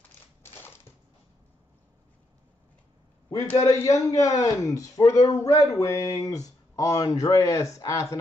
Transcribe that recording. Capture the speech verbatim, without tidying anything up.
We've got a Young Guns for the Red Wings, Andreas Athanasiou.